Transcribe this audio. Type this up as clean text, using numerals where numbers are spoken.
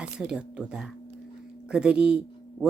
다스렸도다. 그들이.